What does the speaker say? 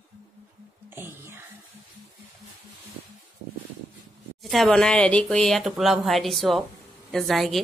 এইয়া চিঠা বনাই ৰেডি কৰি এয়া টোপোলা ভৰাই দিছোঁ আৰু যায়গৈ।